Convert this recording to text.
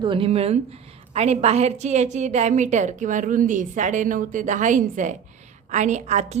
दोन्ही मिळून. आणि बाहेरची याची डायमीटर किंवा रुंदी 9.5 ते 10 इंच आहे आणि आतली.